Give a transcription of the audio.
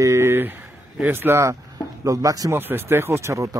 Es los máximos festejos charrotaurinos.